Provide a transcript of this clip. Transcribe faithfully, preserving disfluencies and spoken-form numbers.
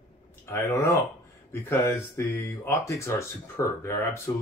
I don't know, because the optics are superb. They're absolutely